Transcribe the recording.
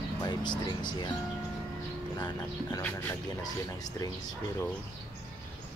5 strings siya. Ito na, nalagyan na siya ng strings pero.